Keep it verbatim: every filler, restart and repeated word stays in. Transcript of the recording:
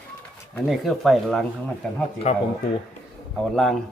อันนี้คือไฟหลังของมันกันเฮาสิ ครับผมปู เอาล่าง